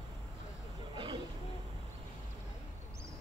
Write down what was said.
Porque se la hizo.